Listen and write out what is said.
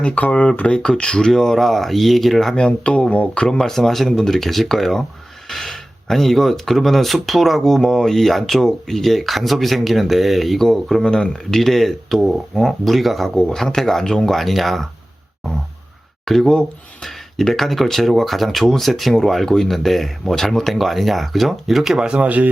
Mechanical brake 줄여라 이 얘기를 하면 또 뭐 그런 말씀 하시는 분들이 계실 거예요. 아니, 이거 그러면은 스풀하고 뭐 이 안쪽 이게 간섭이 생기는데 이거 그러면은 릴에 또 무리가 가고 상태가 안 좋은 거 아니냐. 그리고 이 mechanical zero가 가장 좋은 세팅으로 알고 있는데 뭐 잘못된 거 아니냐. 그죠? 이렇게 말씀하시.